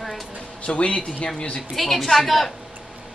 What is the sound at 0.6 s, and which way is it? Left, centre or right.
Speech, left.